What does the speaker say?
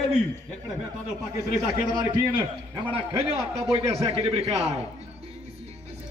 Ele representando o Parque 3 aqui da Maripina, é Maracanhota, Boi Desequilibricai.